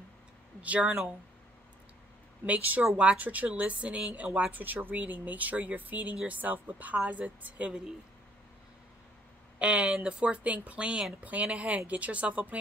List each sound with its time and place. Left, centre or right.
0.6 s speech: right
2.4 s speech: right
9.6 s speech: right